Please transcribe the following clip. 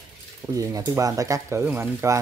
Cái gì ngày thứ ba người ta cắt cử mà anh cho ăn.